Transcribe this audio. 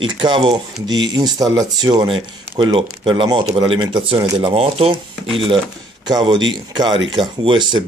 Il cavo di installazione, quello per la moto, per l'alimentazione della moto, il cavo di carica USB.